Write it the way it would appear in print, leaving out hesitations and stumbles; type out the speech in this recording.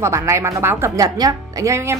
Vào bản này mà nó báo cập nhật nhá. Anh em.